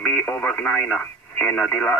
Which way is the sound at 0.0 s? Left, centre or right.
Centre.